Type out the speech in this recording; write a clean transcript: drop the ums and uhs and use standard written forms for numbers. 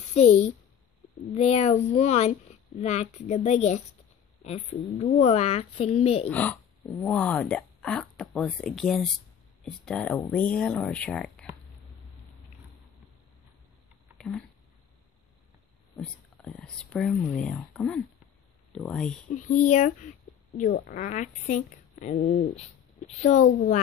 See, they're one that's the biggest, if you're asking me. Wow, the octopus against, is that a whale or a shark? Come on. It's a sperm whale. Come on. Do I? Here, you're asking. I'm so glad.